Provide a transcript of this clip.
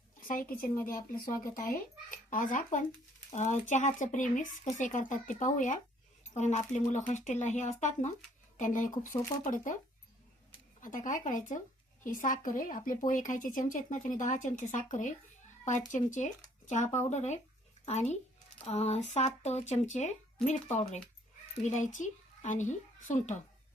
साई किचनमध्ये आपलं स्वागत आहे. आज आपण चहाचं प्रेमिक्स कसे करतात ते पाहूया, कारण आपले मुलं हॉस्टेलला हे असतात ना, त्यांना हे खूप सोपं पडतं. आता काय करायचं, ही साखर आहे, आपले पोहे खायचे चमचे आहेत ना, त्याने 10 चमचे साखर आहे, 5 चमचे चहा पावडर आहे आणि 7 चमचे मिल्क पावडर आहे, विलायची आणि ही सुंठ.